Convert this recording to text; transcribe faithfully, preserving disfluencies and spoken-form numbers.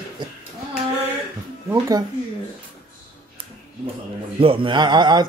All right. Okay. Look, man, I, I,